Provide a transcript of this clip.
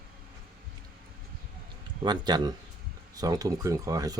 วันจันทร์2 ทุ่มครึ่งขอให้โช